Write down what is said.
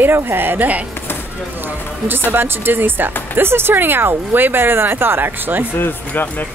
Potato Head. Okay. And just a bunch of Disney stuff. This is turning out way better than I thought, actually. This is. We got Mickey.